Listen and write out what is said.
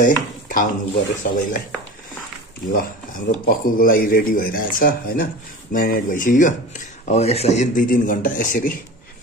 है, थाहा हुनु पर्यो सबैलाई। ल, हाम्रो पक्कुको लागि रेडी भइरहेछ होइन, म्यारिनेट भइसक्यो। अब यसलाई चाहिँ 2-3 घन्टा यसरी।